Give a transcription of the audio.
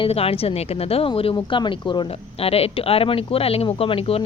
ഇത് കാണിച്ചു തന്നേക്കുന്നത്. ഒരു മുക്കാൽ മണിക്കൂർ കൊണ്ട്, അരമണിക്കൂർ അല്ലെങ്കിൽ മുക്കാൽ മണിക്കൂറിന്.